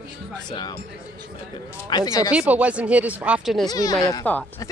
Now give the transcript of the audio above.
So, and so people wasn't hit as often as we might have thought.